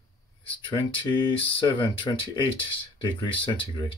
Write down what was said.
It's 27, 28 degrees centigrade.